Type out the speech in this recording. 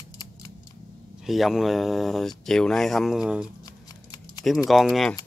Hy vọng là chiều nay thăm kiếm con nha.